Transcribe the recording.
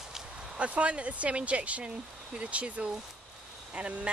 I find that the stem injection with a chisel and a